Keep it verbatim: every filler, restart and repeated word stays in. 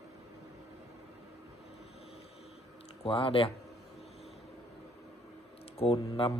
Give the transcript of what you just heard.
Quá đẹp. Côn năm.